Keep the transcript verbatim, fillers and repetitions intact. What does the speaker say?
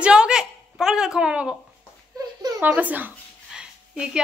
जाओगे, पकड़ के रखो मामा को, वापस आओ। ये क्या?